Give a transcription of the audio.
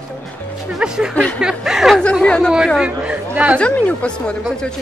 Да. Пойдем меню посмотрим. Кстати, очень.